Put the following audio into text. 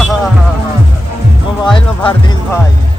Mobile में भर दिन भाई।